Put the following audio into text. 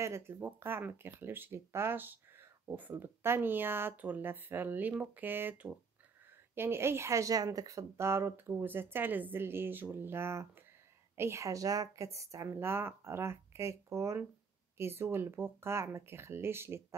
البقع، ما كيخليوش les taches، وفي البطانيات ولا في les moquettes، يعني اي حاجة عندك في الدار وتجوزها حتى على الزليج ولا اي حاجة كتستعملها راه كيكون كيزول البقع، ما كيخليش les.